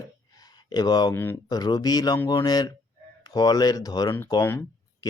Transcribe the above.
এবং রবি লঙ্ঘনের ফলের ধরন কম।